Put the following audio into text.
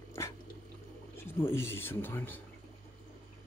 She's not easy sometimes.